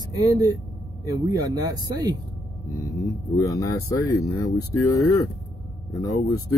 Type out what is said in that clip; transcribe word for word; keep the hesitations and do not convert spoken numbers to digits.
Ended, and we are not safe. Mm-hmm. We are not saved, man. We still here. You know, we're still.